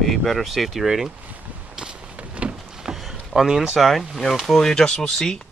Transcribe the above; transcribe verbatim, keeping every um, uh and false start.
A better safety rating. On the inside, you have a fully adjustable seat.